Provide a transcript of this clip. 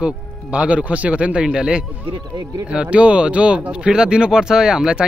भागहरू खोसिएको थियो नि त इन्डियाले, त्यो जो फिर्ता दिनुपर्छ या हामीलाई।